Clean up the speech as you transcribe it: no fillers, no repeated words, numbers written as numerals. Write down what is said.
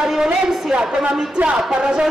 La violència com a mitjà per resoldre.